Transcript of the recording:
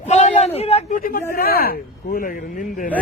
ನೀವ್ ಯಾಕೆ ಡ್ಯೂಟಿ ಮಾಡ್ತೀರಾ? ಕೂಲಾಗಿರೋ ನಿಂದೆ.